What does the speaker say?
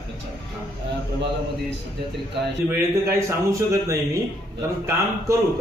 अच्छा. प्रभागामध्ये सध्या तरी काय? वेळेत काही सांगू शकत नाही मी, कारण काम करू.